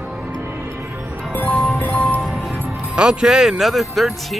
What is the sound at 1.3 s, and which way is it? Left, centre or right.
Music, left.